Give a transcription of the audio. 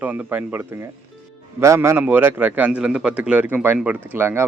வந்து பயன்படுத்துங்க. வேமை நம்ம ஒரு ஏக்கராக்கு 5லேருந்து 10 கிலோ வரைக்கும் பயன்படுத்திக்கலாங்க.